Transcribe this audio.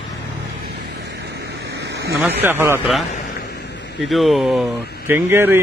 ನಮಸ್ತೆ ಅಹೋರಾತ್ರ, ಇದು ಕೆಂಗೇರಿ.